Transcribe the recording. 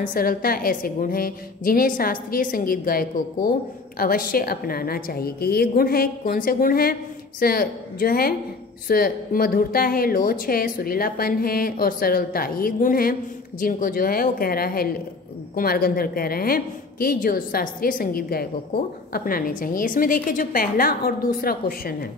सरलता ऐसे गुण हैं जिन्हें शास्त्रीय संगीत गायकों को अवश्य अपनाना चाहिए। कि ये गुण है, कौन से गुण हैं? जो है मधुरता है, लोच है, सुरीलापन है और सरलता, ये गुण हैं जिनको जो है वो कह रहा है कुमार गंधर्व कह रहे हैं कि जो शास्त्रीय संगीत गायकों को अपनाने चाहिए। इसमें देखिए जो पहला और दूसरा क्वेश्चन है।